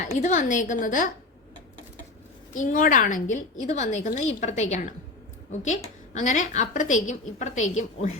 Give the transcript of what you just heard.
ഇത് വന്നേക്കുന്നത് ഇങ്ങോട്ടാണെങ്കിൽ ഇത് വന്നേക്കുന്നത് ഇപ്പുറത്തേക്കാണ്. ഓക്കെ, അങ്ങനെ അപ്പുറത്തേക്കും ഇപ്പുറത്തേക്കും ഉള്ള.